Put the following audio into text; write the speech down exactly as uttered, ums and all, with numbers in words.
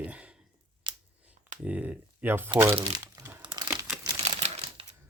ఈ F four.